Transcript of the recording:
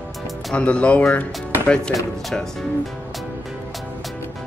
On the lower right side of the chest.